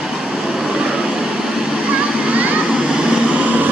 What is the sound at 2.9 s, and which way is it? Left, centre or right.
Vehicle, right.